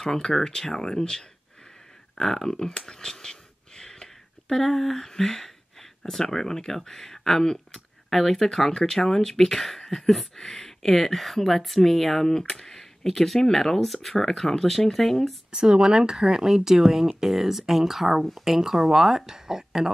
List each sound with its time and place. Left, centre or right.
0.0 s speech: centre
2.2 s a sound: centre
4.6 s speech: centre
15.5 s speech: right